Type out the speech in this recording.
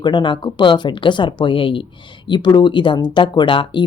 కూడా నాకు పర్ఫెక్ట్గా సరిపోయాయి. ఇప్పుడు ఇదంతా కూడా ఈ